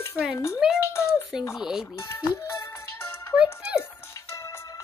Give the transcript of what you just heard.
Friend Mirmo sing the ABCs like this.